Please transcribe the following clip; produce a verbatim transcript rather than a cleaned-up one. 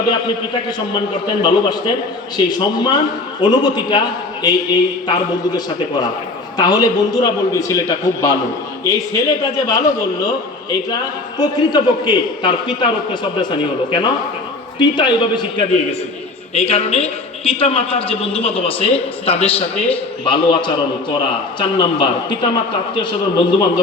আপনি পিতাকে সম্মান করতেন, ভালোবাসতেন, সেই সম্মান অনুভূতিটা এই এই তার বন্ধুদের সাথে করা। তাহলে বন্ধুরা বলবে ছেলেটা খুব ভালো। এই ছেলেটা যে ভালো বলল, এটা প্রকৃতপক্ষে তার পিতার উপরে সবরেসানি হলো। কেন? পিতা এইভাবে শিক্ষা দিয়ে গেছে। এই কারণে পিতা মাতার যে বন্ধু বান্ধব আছে তাদের সাথে ভালো আচরণ করা। চার নাম্বার, পিতা মাতা, আত্মীয় স্বজন, বন্ধু বান্ধব।